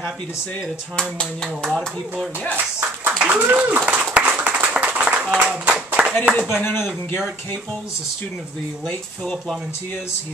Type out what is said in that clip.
Happy to say at a time when, you know, a lot of people are, yes. Edited by none other than Garrett Caples, a student of the late Philip Lamantia's. He